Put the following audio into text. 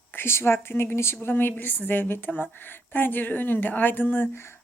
Kış vaktinde güneşi bulamayabilirsiniz elbette ama pencere önünde aydınlığı.